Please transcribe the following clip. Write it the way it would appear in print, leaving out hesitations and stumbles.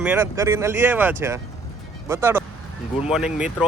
મહેનત કરીને લઈ આવ્યા છે, બતાડો. ગુડ મોર્નિંગ મિત્રો.